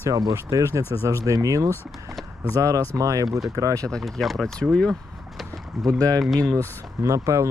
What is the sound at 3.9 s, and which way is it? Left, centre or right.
Speech, centre.